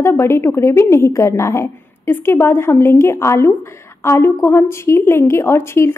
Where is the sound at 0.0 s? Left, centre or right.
Left.